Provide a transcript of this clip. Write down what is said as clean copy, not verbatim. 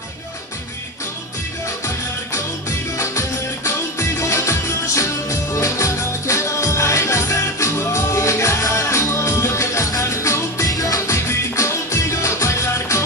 Vivir contigo, bailar contigo, tener contigo una noche loca. Ay, besar tu boca. Yo quiero estar contigo, vivir contigo, bailar contigo.